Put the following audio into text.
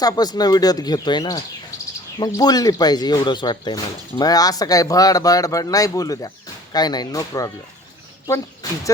दिवसापासून व्हिडिओत घेतोय ना, मग बोलली पाहिजे एवढंच वाटतंय मला. मग असं काय भड भड भड नाही बोलू द्या, काय नाही, नो प्रॉब्लेम. पण तिचं.